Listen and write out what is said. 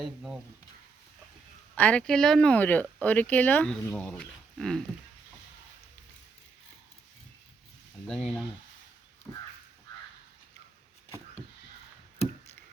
200. അര കിലോ 100, ഒരു കിലോ 200. നല്ല മീനാണ്.